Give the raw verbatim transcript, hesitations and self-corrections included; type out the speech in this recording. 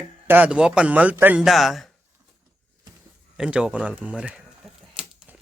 ಅದು ಓಪನ್ ಮಲ್ತಂಡ ಎಂಚ ಓಪನ್ ಅಲ್ಪ ಮರೆ.